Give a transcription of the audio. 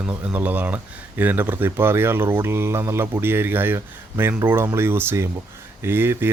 എന്നുള്ളതാണ് ഇതിന്റെ പ്രത്യേകത. ഇപ്പോൾ അറിയാമല്ലോ, റോഡിലെല്ലാം നല്ല പൊടിയായിരിക്കും മെയിൻ റോഡ് നമ്മൾ യൂസ് ചെയ്യുമ്പോൾ. ഈ.